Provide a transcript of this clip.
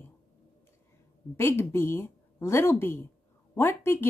Big B, little b, what begins?